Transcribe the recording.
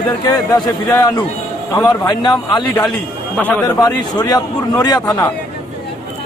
এদেরকে দেশে ফিরিয়ে আনুক। আমার ভাইয়ের নাম আলী ঢালি, আমাদের বাড়ি শরীয়তপুর নড়িয়া থানা।